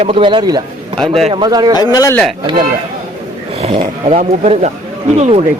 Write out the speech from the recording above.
നമുക്ക് വില അറിയില്ല. അതെന്തേ? അത് നിങ്ങളല്ലേ? അല്ലല്ല, അതാ മൂപ്പര്. ഇതൊന്നും കൊണ്ടേ.